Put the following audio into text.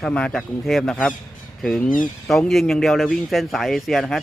ถ้ามาจากกรุงเทพนะครับ ถึงตรงยิงอย่างเดียวเลยวิ่งเส้นสายเอเชียนะฮะ